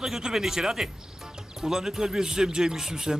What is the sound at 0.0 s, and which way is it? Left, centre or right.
Speech, centre.